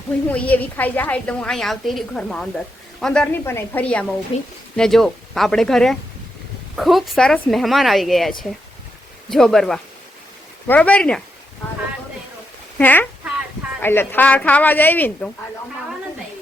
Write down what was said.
હું એ વિખાઈ જાય એટલે હું અહીંયા આવતી રહી ઘરમાં, અંદર અંદર નહીં પણ અહીં ફરિયામાં ઊભી. ને જો આપણે ઘરે ખૂબ સરસ મહેમાન આવી ગયા છે જોબરવા, બરોબર ને? હે, એટલે થાળ ખાવા જ આવી ને તું?